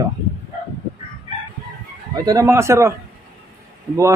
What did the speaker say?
Ito na mga sir, oh.